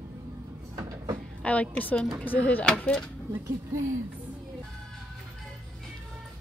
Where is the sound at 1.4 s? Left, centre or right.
Left.